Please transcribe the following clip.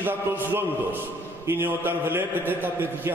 Ύδατος ζώντος είναι όταν βλέπετε τα παιδιά.